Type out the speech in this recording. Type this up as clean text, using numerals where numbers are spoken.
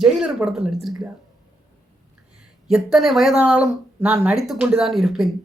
Jailer படத்தில் நடிச்சிருக்கிறார். எத்தனை வயதானாலும் நான் நடித்து கொண்டு தான் இருப்பேன்.